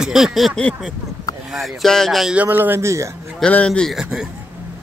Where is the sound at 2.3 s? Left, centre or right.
Right.